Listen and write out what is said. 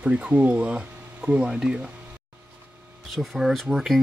Pretty cool, cool idea. So far it's working.